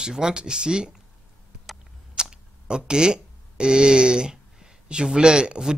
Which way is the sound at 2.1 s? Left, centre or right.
Centre.